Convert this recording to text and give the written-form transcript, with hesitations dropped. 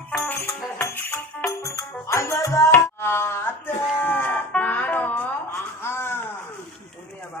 ஐயோ அத்தை. நானும். ஆ. உண்மையாவா?